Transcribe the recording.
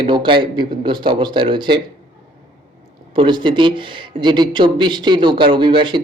নৌকায় বিপদগ্রস্ত অবস্থায় রয়েছে পরিস্থিতি, যেটি 24টি নৌকার অভিবাসী।